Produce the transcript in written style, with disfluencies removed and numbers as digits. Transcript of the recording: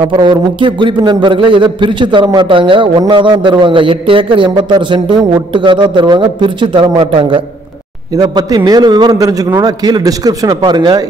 அப்புறம் ஒரு முக்கிய குறிப்பு நண்பர்களே, இதை பிரித்து தர மாட்டாங்க, ஒன்றா தான் தருவாங்க. 8 ஏக்கர் 86 சென்ட்டையும் ஒட்டுக்காக தான் தருவாங்க, பிரித்து தர மாட்டாங்க. இதை பற்றி மேலும் விவரம் தெரிஞ்சுக்கணுன்னா கீழே டிஸ்கிரிப்ஷனை பாருங்கள்.